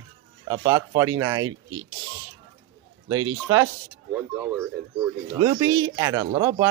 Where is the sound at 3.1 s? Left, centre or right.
Right.